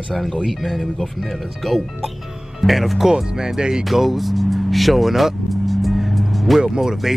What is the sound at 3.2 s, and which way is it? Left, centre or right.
Speech, right.